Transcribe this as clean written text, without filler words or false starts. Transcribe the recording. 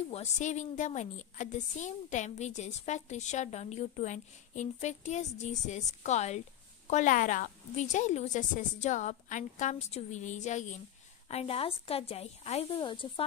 Was saving the money. At the same time, Vijay's factory shut down due to an infectious disease called cholera. Vijay loses his job and comes to village again and asks Ajay, I will also